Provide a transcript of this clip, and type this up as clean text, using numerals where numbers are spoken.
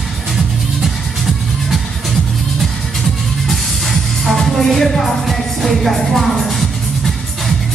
I'll play hip-hop next week, I promise.